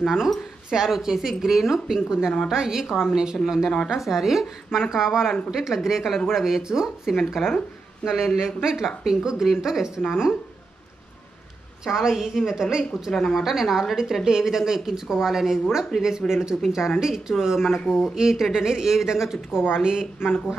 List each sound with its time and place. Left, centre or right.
0.0 s a woman's voice: centre
1.9 s a woman's voice: centre
11.8 s a woman's voice: centre
13.1 s speech: centre
13.4 s a woman's voice: centre
19.7 s a woman's voice: centre